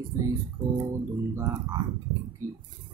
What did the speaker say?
मैं इसको दूंगा 8, क्योंकि।